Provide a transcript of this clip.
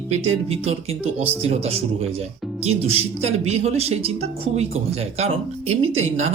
পেটের ভিতর কিন্তু অস্থিরতা শুরু হয়ে যায়। কিন্তু শীতকালে বিয়ে হলে সেই চিন্তা খুবই কমে যায়, কারণ এমনিতেই নানা